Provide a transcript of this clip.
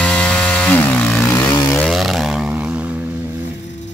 (no speech)